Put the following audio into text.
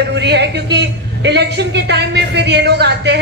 जरूरी है, क्योंकि इलेक्शन के टाइम में फिर ये लोग आते हैं।